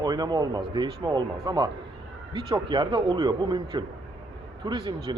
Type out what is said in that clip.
Oynama olmaz, değişme olmaz ama birçok yerde oluyor. Bu mümkün. Turizmcinin